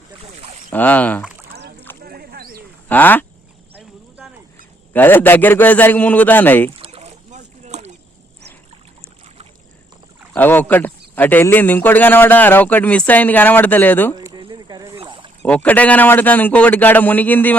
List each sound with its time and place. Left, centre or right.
0.7 s speech: centre
2.0 s a sound: right
2.9 s speech: centre
4.9 s speech: centre
6.7 s rowboat: right
10.3 s speech: centre
14.2 s dog: centre
15.4 s speech: centre